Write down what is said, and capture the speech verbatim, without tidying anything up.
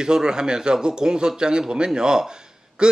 기소를 하면서 그 공소장에 보면요. 그